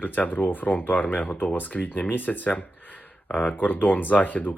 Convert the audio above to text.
Відкриття другого фронту армія готова з квітня місяця. Кордон захід.